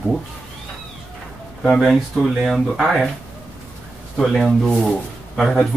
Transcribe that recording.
Book. Também estou lendo... Ah, é. Estou lendo... Na verdade,